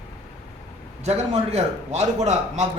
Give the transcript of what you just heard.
జగన్మోహన్ రెడ్డి గారు వారు కూడా మాకు.